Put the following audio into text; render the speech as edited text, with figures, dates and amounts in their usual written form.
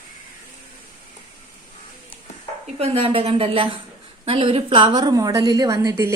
ഇപ്പൊ എന്താണ്ട് കണ്ടല്ല, നല്ലൊരു ഫ്ലവർ മോഡലിൽ വന്നിട്ടില്ലേ.